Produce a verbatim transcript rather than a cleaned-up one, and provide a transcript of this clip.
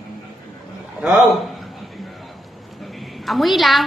No! Amoy lang.